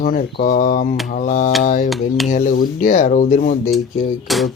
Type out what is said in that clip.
কম হালায় বেন্নি হেলে উঠিয়া রৌদের মধ্যে।